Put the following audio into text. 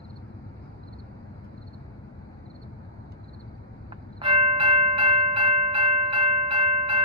(no speech)